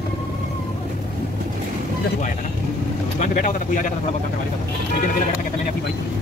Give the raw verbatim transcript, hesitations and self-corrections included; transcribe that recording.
वो आया था ना, दुकान पे बैठा होता था, कोई आ जाता था, थोड़ा बहुत काम करवा लेता था। एक दिन अकेला बैठा था, कहता मैंने अपनी बाइक।